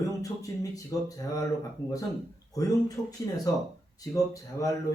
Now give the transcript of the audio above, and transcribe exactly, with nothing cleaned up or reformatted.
고용촉진 및 직업재활로 바꾼 것은 고용촉진에서 직업재활로.